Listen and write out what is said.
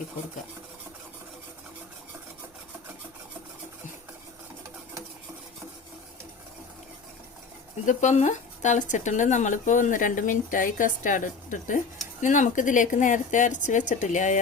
കൊടുക്കുക. ഇതിപ്പോൾ ഒന്ന് തിളച്ചിട്ടുണ്ട്. നമ്മളിപ്പോൾ 1-2 മിനിറ്റായി കസ്റ്റാർഡ് ഇട്ടിട്ട്. ഇനി നമുക്കിതിലേക്ക് നേരത്തെ അരച്ച് വെച്ചിട്ടില്ലേ